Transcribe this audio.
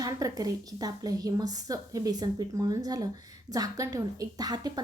छान प्रकारे इथं आपलं हे मस्त हे बेसन पीठ मळून झालं. झाकण ठेवून एक 10 ते